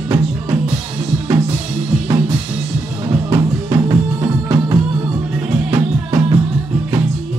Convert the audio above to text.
(no speech)